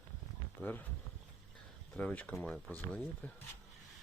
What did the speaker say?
Тепер травичка має позеленіти.